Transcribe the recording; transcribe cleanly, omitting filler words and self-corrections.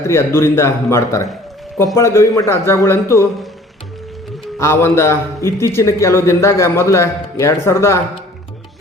ಅದ್ದೂರಿಂದ ಮಾಡ್ತಾರೆ. ಕೊಪ್ಪಳ ಗವಿಮಠ ಅಜ್ಜಗಳಂತೂ ಆ ಒಂದು ಇತ್ತೀಚಿನ ಕೆಲವು ದಿನದಾಗ ಮೊದಲ 2000.